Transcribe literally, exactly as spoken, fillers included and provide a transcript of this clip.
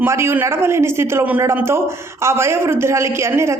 మరియు నడవలేని స్థితిలో ఉండడంతో ఆ వయోవృద్ధురాలికి అన్ని రకాల.